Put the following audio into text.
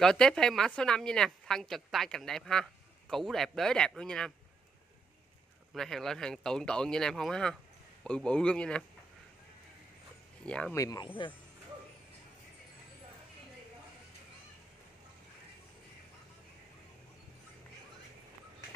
Rồi tiếp theo mã số 5 như nè, thân trực tay cành đẹp ha, cũ đẹp đế đẹp luôn nha em. Hôm nay hàng lên hàng tượng tượng như em không ha, bự bự luôn nha em. Giá mềm mỏng ha.